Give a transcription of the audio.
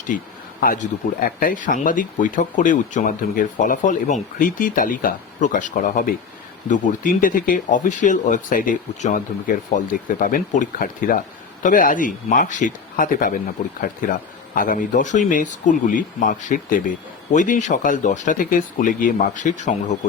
আজ দুপুর 1টায় সাংবাদিক বৈঠক করে উচ্চ মাধ্যমিকের ফলাফল এবং কৃতি তালিকা প্রকাশ করা হবে। দুপুর 3টে থেকে অফিসিয়াল ওয়েবসাইটে উচ্চ মাধ্যমিকের ফল দেখতে পাবেন পরীক্ষার্থীরা। তবে আজই মার্কশিট হাতে পাবেন না পরীক্ষার্থীরা। আগামী 10ই মে স্কুলগুলি মার্কশিট দেবে। ওই দিন সকাল 10টা থেকে স্কুলে গিয়ে মার্কশিট সংগ্রহ।